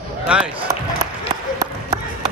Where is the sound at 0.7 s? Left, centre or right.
Centre.